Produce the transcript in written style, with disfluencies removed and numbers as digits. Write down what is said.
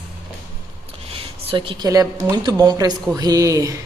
Isso aqui que ele é muito bom pra escorrer.